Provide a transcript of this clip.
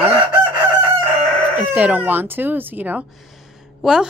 If they don't want to, you know. Well,